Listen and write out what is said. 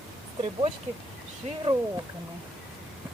Стрибочки широкими.